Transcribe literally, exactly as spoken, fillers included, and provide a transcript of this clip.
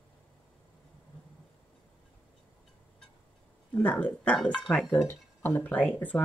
And that looks, that looks quite good on the plate as well.